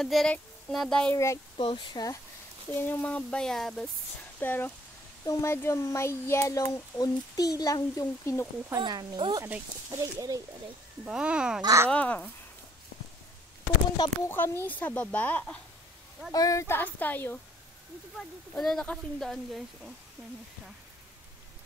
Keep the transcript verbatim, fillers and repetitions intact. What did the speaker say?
Direct na direct po siya. So, yan yung mga bayabas. Pero, yung medyo may yellow unti lang yung kinukuha namin. Aray ko. Aray, aray, aray. Ba, ba. Pupunta po kami sa baba. Or taas tayo. Dito pa, dito pa. Wala na kasing daan, guys. Oh, yan na siya.